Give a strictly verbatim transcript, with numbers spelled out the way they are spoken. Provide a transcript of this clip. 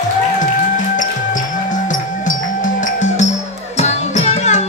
മംഗളം.